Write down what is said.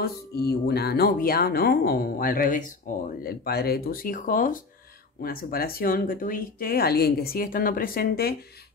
Y una novia, ¿no? O al revés, o el padre de tus hijos, una separación que tuviste, alguien que sigue estando presente.